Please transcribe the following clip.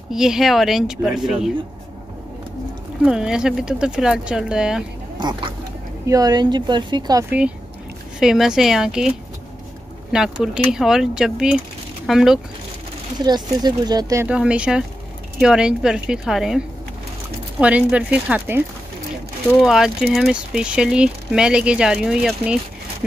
ये है ऑरेंज बर्फ़ी। ऐसा भी तो फ़िलहाल चल रहा है। ये ऑरेंज बर्फ़ी काफ़ी फेमस है यहाँ की, नागपुर की। और जब भी हम लोग इस रास्ते से गुजरते हैं तो हमेशा ये ऑरेंज बर्फ़ी खा रहे हैं, ऑरेंज बर्फ़ी खाते हैं। तो आज जो है मैं स्पेशली लेके जा रही हूँ ये अपनी।